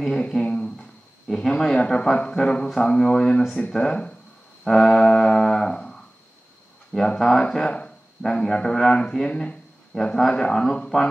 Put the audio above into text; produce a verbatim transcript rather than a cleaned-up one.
විදිහකින් එහෙම යටපත් කරපු සංයෝජන සිත යථාච දැන් යට වෙලානේ තියෙන්නේ. යථාච අනුප්පන්න.